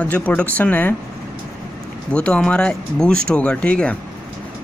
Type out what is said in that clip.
जो प्रोडक्शन है वो तो हमारा बूस्ट होगा, ठीक है।